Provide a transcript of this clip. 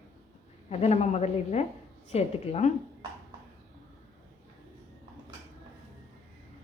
அதை நம்ம முதல்ல இதில் சேர்த்துக்கலாம்.